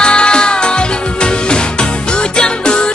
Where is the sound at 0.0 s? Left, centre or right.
Left.